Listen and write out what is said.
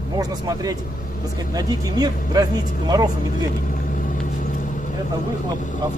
Можно смотреть, так сказать, на дикий мир, дразнить комаров и медведей. Это выхлоп.